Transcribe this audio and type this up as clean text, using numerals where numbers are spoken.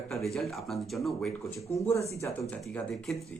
একটা রেজাল্ট আপনাদের জন্য ওয়েট করছে। কুম্ভ রাশি জাতক জাতিকাদের ক্ষেত্রে।